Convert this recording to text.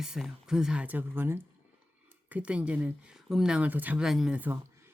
했어요. 근사하죠, 그거는. 그때 이제는 음낭을 더 잡아다니면서.